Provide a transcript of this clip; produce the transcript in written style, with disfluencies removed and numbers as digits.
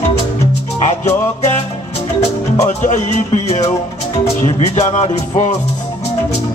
Àjọkẹ́, ọjọ́ ìbí ẹ o, ṣèbí January 1st.